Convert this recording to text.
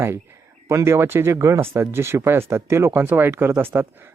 नाही, पण देवाचे जे गण असतात, जे शिपाई असतात, ते लोकांचं वाईट करत असतात.